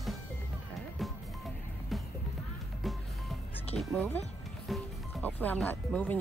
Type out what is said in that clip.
Okay. Let's keep moving. Hopefully I'm not moving.